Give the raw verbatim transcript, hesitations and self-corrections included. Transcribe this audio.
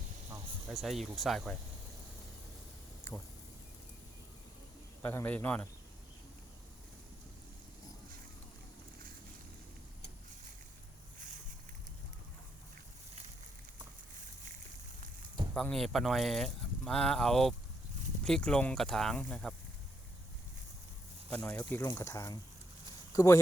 เอาไปใส่อีกลูกชายข่อย โอ้ย ไปทางไหนอีกนอนน่ะ ฟังนี่ป้าหน่อยมาเอา พริกลงกระถางนะครับ ป้าหน่อยเอาพริกลงกระถาง คือบ่